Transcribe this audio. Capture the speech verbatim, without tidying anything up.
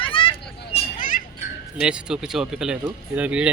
లేచి చూపించే ఓపిక లేదు. ఇదో వీడే.